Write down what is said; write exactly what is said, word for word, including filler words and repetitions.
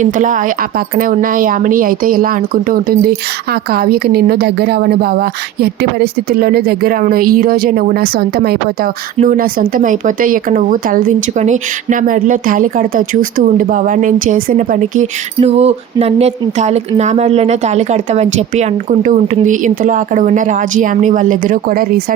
ఇంతలో ఆ పక్కనే ఉన్న యామిని అయితే ఇలా అనుకుంటూ ఉంటుంది. ఆ కావ్యకి నిన్ను దగ్గర అవను బావా, ఎట్టి పరిస్థితుల్లోనూ దగ్గర అవను. ఈ రోజే నువ్వు నా సొంతం అయిపోతావు. నువ్వు నా సొంతం అయిపోతే ఇక నువ్వు తలదించుకొని నా మెడలో తాళి కడతావు, చూస్తూ ఉండు బావా. నేను చేసిన పనికి నువ్వు నన్నే తాళి నా మెడలోనే తాళి కడతావని చెప్పి అనుకుంటూ ఉంటుంది. ఇంతలో అక్కడ ఉన్న రాజు యామిని వాళ్ళిద్దరూ కూడా రీసార్ట్.